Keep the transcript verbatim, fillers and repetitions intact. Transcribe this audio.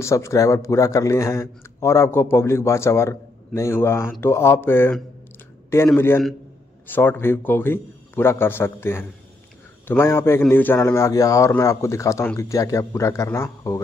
Subscriber पूरा कर लिए हैं और आपको public watch our नहीं हुआ तो आप ten million short view को भी पूरा कर सकते हैं। तो मैं यहाँ पे एक न्यू चैनल में आ गया और मैं आपको दिखाता हूँ कि क्या क्या पूरा करना होगा।